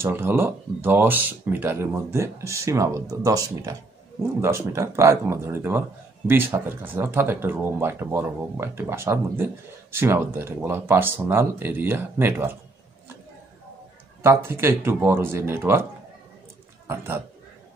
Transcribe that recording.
অঞ্চলটা হলো 10 মিটারের মধ্যে সীমাবদ্ধ। 10 মিটার, 10 মিটার প্রায় তোমার ধরে নিতে পারো 20 হাতের কাছে, অর্থাৎ একটা রুম বা একটা বড় রুম বা একটা বাসার মধ্যে সীমাবদ্ধ। এটাকে বলা হয় personal area network. তার থেকে একটু বড় যে নেটওয়ার্ক, অর্থাৎ